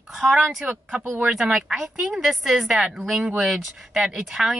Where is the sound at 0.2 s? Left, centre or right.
Centre.